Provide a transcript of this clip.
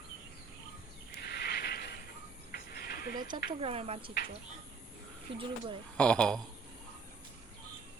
এটা চট্টগ্রামের মানচিত্র সূর্যের উপরে। হ।